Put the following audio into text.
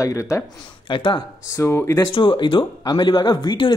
ಆಗಿರುತ್ತೆ, ಆಯಿತಾ? ಸೊ ಇದೆಷ್ಟು ಇದು. ಆಮೇಲೆ ಇವಾಗ ವಿಟಿಯೋ.